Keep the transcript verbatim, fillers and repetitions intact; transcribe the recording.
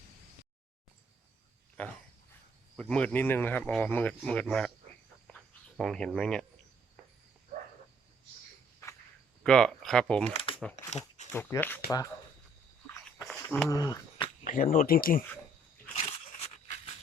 อ้าว มืดมืดๆนิดนึงนะครับอ๋อมืดมืดมาก มองเห็นไหมเนี่ย ก็ครับผม ตกเยอะปะ อืมขยันโดดจริงๆ